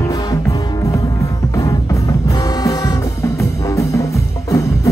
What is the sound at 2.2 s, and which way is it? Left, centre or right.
Music, centre.